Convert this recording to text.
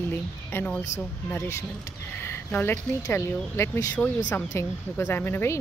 Healing and also nourishment. Now let me tell you, let me show you something, because I'm in a very